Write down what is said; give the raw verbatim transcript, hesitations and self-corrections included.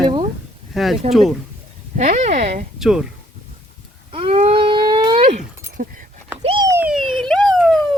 লেবু। হ্যাঁ, চোর। হ্যাঁ, চোর। উম। ই, লু।